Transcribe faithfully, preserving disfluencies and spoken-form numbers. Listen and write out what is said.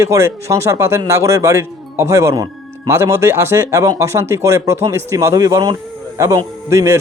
করে সংসার পাতেন নাগরের বাড়ির অভয় বর্মন। মাঝে মধ্যেই আসে এবং অশান্তি করে প্রথম স্ত্রী মাধবী বর্মন এবং দুই মেয়ের।